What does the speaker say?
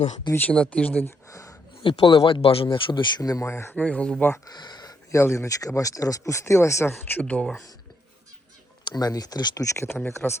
Двічі на тиждень. І поливати бажано, якщо дощу немає. Ну і голуба ялиночка, бачите, розпустилася, чудово. У мене їх три штучки там якраз.